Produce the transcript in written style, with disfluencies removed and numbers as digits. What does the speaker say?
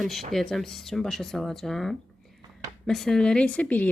İşləyəcəm, siz üçün başa salacağam. Məsələlərə isə bir